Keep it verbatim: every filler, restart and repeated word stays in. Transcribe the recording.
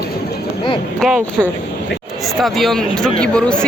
Golfy. Stadion drugi Borussii.